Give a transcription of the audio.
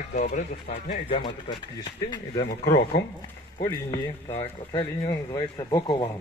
Добре, достатньо. Йдемо тепер пішки, йдемо кроком по лінії. Так, оця лінія називається бокова.